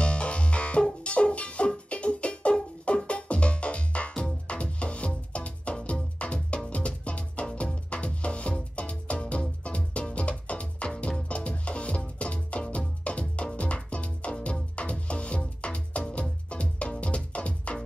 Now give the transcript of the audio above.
(no speech)